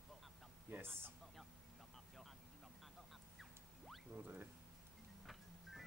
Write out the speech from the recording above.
Yes. Will do.